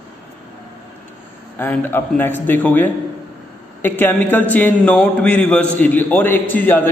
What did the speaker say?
And अब next देखोगे, a chemical change not be reverse easily. और एक चीज याद।